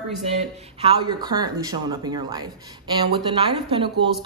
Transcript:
Represent how you're currently showing up in your life. And with the Nine of Pentacles